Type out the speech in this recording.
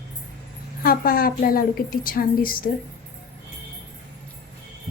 हा पहा, आपला लाडू किती छान दिसतोय.